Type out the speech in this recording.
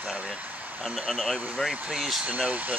Battalion. And I was very pleased to note that